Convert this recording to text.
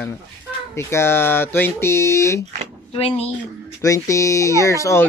Ika 20 20. 20 years old.